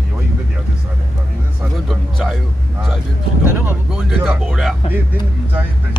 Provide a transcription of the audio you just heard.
我因为掠这三两人，因为这三我都毋知，毋知你阮这才无了。恁毋知，但是。